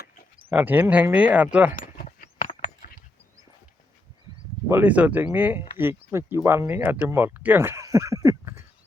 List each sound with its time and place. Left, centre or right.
0.5 s speech: centre
1.7 s a sound: left
4.7 s speech: centre